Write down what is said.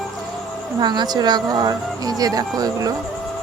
ভাঙাচোরা ঘর, এই যে দেখো এগুলো।